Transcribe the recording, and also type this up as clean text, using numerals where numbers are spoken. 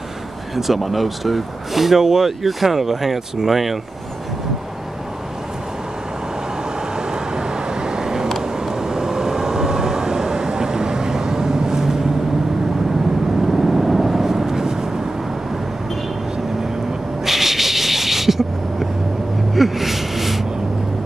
It's on my nose too. You know what? You're kind of a handsome man.